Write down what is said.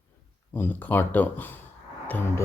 ಒಂದು ಕಾಟು ತಂದು.